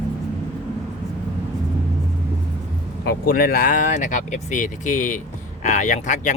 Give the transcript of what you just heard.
ขอบคุณหลายๆนะครับ FC ที่ยังทักยัง